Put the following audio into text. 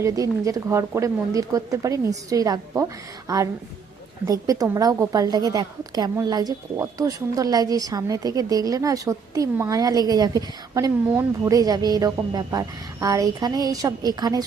যদি নিজের ঘর করে মন্দির করতে পারি নিশ্চয়ই রাখবো। আর দেখবে তোমরাও গোপালটাকে দেখো কেমন লাগছে, কত সুন্দর লাগছে। সামনে থেকে দেখলে না সত্যি মায়া লেগে যাবে, মানে মন ভরে যাবে এরকম ব্যাপার। আর এখানে এইসব এখানে।